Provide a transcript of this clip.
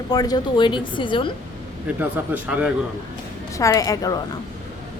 পরে যেহেতু wedding season. এটা আছে আপনার 11.5 আনা। 11.5 আনা।